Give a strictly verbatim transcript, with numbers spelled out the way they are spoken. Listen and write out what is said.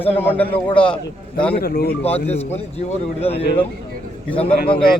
శాసన మండలిలో కూడా దాన్ని బిల్ పాస్ చేసుకొని జీవో విడుదల చేయడం ఈ సందర్భంగా.